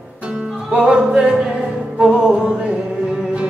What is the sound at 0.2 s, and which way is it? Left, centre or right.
Music, centre.